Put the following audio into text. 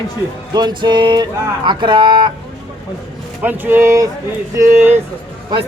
211, 25, 30.